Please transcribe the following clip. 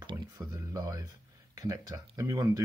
Point for the live connector. Then we want to do